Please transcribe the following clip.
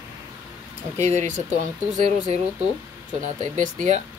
Okay, there is ato ang 2002. So natay best diha.